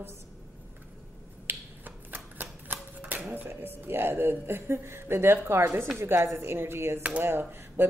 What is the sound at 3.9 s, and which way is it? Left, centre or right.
A woman's voice, right.